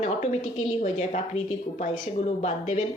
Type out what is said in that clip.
Automatically হয়ে যায় প্রাকৃতিক উপায়, সেগুলো বাদ দেবেন।